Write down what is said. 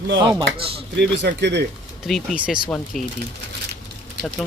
How much? 3 piece 1 KD. 3 pieces 1 KD. Tatlong